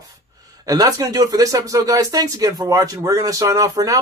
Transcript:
And that's going to do it for this episode, guys. Thanks again for watching. We're going to sign off for now.